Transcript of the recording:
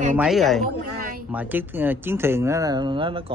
Mấy rồi mà chiếc chiến thuyền nó còn.